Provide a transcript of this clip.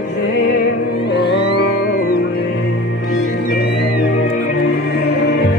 There always.